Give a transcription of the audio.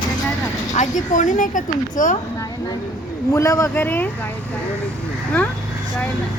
आजी, कोणी नाही का तुमचं? मुलं वगैरे? हां.